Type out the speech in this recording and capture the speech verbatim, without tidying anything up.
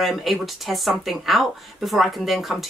I'm able to test something out before I can then come to